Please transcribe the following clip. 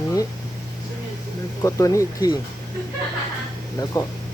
นี้ แล้วก็ตัวนี้อีกที แล้วก็